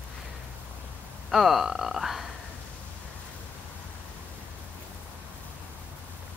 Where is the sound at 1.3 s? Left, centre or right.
Centre.